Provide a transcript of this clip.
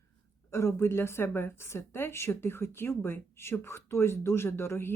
Роби для себе все те, що ти хотів би, щоб хтось дуже дорогий.